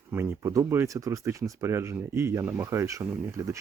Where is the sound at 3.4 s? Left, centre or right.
Right.